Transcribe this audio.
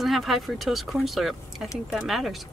Doesn't have high fructose corn syrup. I think that matters.